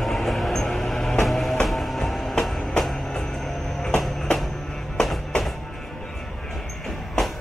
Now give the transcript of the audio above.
(no speech)